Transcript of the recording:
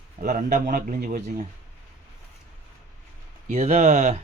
எல்லாம் ரெண்டாக மூணாக கிழிஞ்சு போச்சுங்க. ஏதோ.